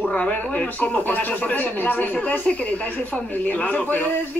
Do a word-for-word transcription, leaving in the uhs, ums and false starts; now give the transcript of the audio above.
Bueno, Ver eh, cómo con sí, porque la esos tres. La receta es secreta, es de familia, no se puede Claro, pero decir.